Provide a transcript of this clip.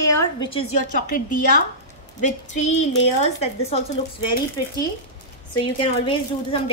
Layer, which is your chocolate diya with 3 layers. That this also looks very pretty. So you can always do some